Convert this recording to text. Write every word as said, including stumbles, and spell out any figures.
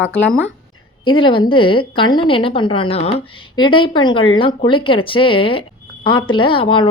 பார்க்கலாமா? இதில் வந்து கண்ணன் என்ன பண்ணுறான்னா, இடைப்பெண்கள்லாம் குளிக்கிறச்சே ஆற்றுல அவளோட.